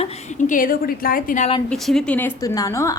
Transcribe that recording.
ఇంకేదో ఒకటి ఇట్లాగే తినాలనిపించింది, తినేస్తున్నాను.